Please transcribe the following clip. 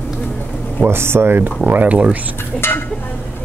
West Side Rattlers.